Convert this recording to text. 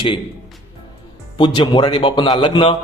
છે. પૂજ્ય મોરારી બાપુના લગ્ન.